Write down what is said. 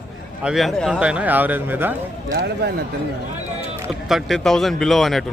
అవి ఎంత ఉంటాయినా యావరేజ్ మీద? 30,000 బిలో అనేటి.